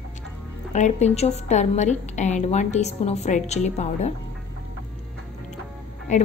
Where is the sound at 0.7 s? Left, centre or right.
Left.